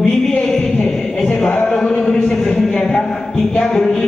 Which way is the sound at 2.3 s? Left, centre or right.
Centre.